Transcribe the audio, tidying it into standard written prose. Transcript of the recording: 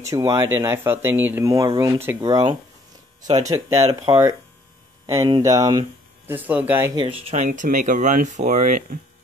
Too wide, and I felt they needed more room to grow. So I took that apart, and this little guy here is trying to make a run for it.